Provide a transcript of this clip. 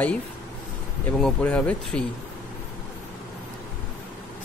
5 এবং ওপরে হবে 3।